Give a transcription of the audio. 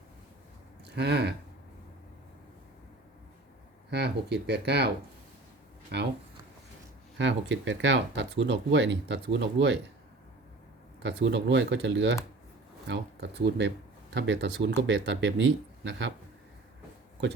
5 5 6 7 8 9เอา5 6 7 8 9ตัดศูนย์ออกด้วยนี่ตัดศูนย์ออกด้วย ตัดศูนย์ออกด้วยก็จะเหลือ เอาตัดศูนย์แบบถ้าแบบตัดศูนย์ก็แบบตัดแบบนี้นะครับ